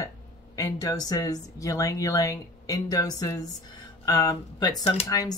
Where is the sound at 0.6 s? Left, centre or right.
Centre.